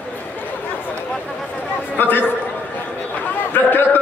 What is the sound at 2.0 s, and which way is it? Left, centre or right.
Speech, left.